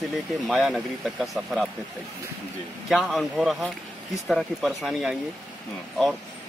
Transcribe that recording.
से लेके माया नगरी तक का सफर आपने तय किया। जी। क्या अनुभव रहा, किस तरह की परेशानी आई है और